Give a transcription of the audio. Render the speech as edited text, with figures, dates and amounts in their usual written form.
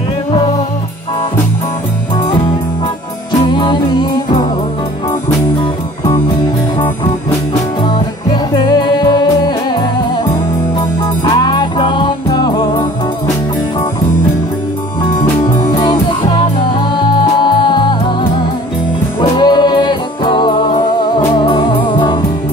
Jimmy Rowe, gonna get there. I don't know. Seems like heaven, way to go.